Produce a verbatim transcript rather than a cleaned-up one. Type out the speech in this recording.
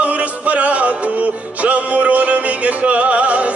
Separado, já morou na minha casa.